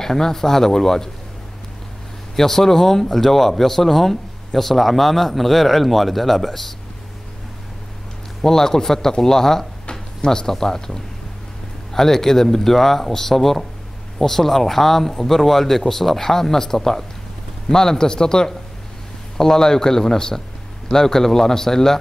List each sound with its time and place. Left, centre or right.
0.0 s speech: centre
2.3 s speech: centre
8.4 s a man's voice: centre